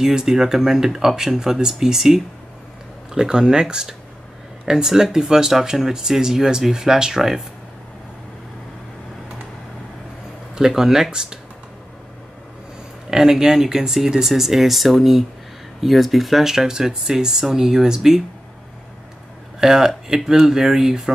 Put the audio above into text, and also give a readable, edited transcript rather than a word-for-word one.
Use the recommended option for this PC. Click on next and select the first option which says USB flash drive. Click on next. And again, you can see this is a Sony USB flash drive, so it says Sony USB. It will vary from